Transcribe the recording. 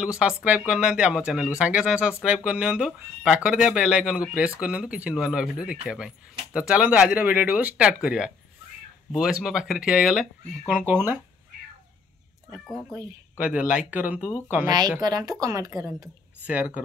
Subscribe କରିନାହାନ୍ତି, ଆମ ଚ୍ୟାନେଲକୁ ସାଙ୍ଗେ ସାଙ୍ଗେ ସବସ୍କ୍ରାଇବ୍ କରିନିଅନ୍ତୁ, ପାଖରେ ଥିବା ବେଲ୍ ଆଇକନ୍କୁ ପ୍ରେସ୍ କରିନିଅନ୍ତୁ କିଛି ନୂଆ ନୂଆ ଭିଡ଼ିଓ ଦେଖିବା ପାଇଁ। ତ ଚାଲନ୍ତୁ, ଆଜିର ଭିଡ଼ିଓଟିକୁ ଷ୍ଟାର୍ଟ କରିବା। ବୋଉ ଆସି ମୋ ପାଖରେ ଠିଆ ହେଇଗଲେ। କ'ଣ କହୁନା? ଆଉ କ'ଣ କହିବି? କହିଦିଅ, ଲାଇକ୍ କରନ୍ତୁ, କମେଣ୍ଟ ଲାଇକ୍ କରନ୍ତୁ, କମେଣ୍ଟ କରନ୍ତୁ, ସେୟାର କରନ୍ତୁ।